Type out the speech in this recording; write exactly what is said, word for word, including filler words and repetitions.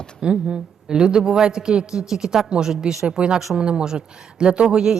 Угу. Люди бувають такі, які тільки так можуть більше, і по-інакшому не можуть. Для того є.